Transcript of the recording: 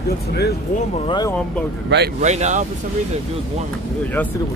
Yo, today's warmer, right? Or I'm bugging. Right now, for some reason, it feels warmer. Yeah, yesterday was.